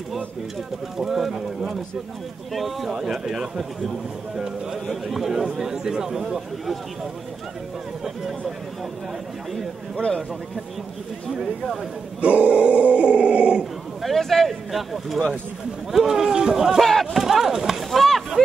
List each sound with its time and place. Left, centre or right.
0.9 s speech: centre
2.5 s speech: centre
5.0 s speech: centre
8.0 s speech: centre
12.2 s speech: right
14.0 s speech: centre
17.0 s chop: centre
17.9 s chop: centre